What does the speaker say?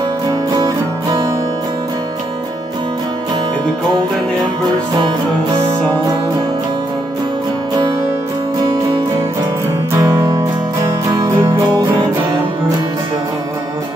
In the golden embers of the sun. The golden embers of